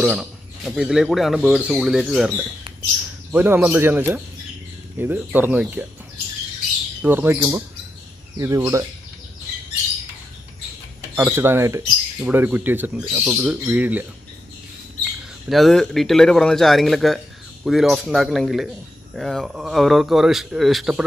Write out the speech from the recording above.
കാണാം. അപ്പോൾ ഇതിലേ കൂടിയാണ് ബേഡ്സ് ഉള്ളിലേക്ക് കയറേണ്ടത്. അപ്പോൾ ഇതിന് നമ്മളെന്താ ചെയ്യുന്നത് വെച്ചാൽ ഇത് തുറന്ന് വയ്ക്കുക. ഇത് തുറന്ന് വയ്ക്കുമ്പോൾ ഇതിവിടെ അടച്ചിടാനായിട്ട് ഇവിടെ ഒരു കുറ്റി വെച്ചിട്ടുണ്ട്. അപ്പോൾ ഇത് വീഴില്ല. പിന്നെ അത് ഡീറ്റെയിൽ ആയിട്ട് പറഞ്ഞാൽ വെച്ചാൽ ആരെങ്കിലുമൊക്കെ പുതിയ ലോഫ്റ്റ് ഉണ്ടാക്കണമെങ്കിൽ അവരവർക്ക് ഓരോ ഇഷ്ടപ്പെട്ട.